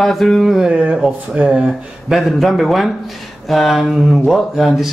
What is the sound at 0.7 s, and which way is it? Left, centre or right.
Speech, right.